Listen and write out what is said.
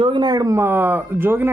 Jogi Naidu.